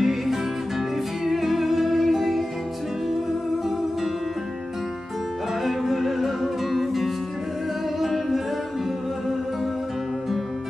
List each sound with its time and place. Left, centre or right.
0.0 s music: centre
5.7 s music: centre